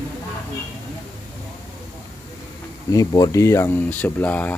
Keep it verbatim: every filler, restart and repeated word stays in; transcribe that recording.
Ini bodi yang sebelah.